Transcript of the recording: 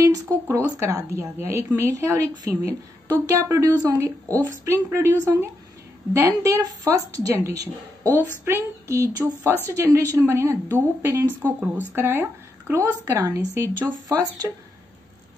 Parents को cross करा दिया गया, एक मेल है और एक फीमेल, तो क्या प्रोड्यूस होंगे? ऑफस्प्रिंग प्रोड्यूस होंगे। Then their first generation, offspring की जो फर्स्ट जनरेशन बनी ना, दो पेरेंट्स को क्रॉस कराया, क्रॉस कराने से जो फर्स्ट